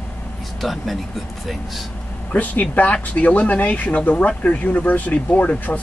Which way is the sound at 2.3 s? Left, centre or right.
Left.